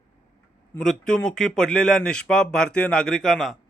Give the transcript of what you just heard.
मृत्युमुखी पडलेल्या निष्पाप भारतीय नागरिकांना.